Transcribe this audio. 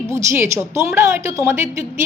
বুঝিয়েছো। তোমরা হয়তো তোমাদের দিক দিয়ে।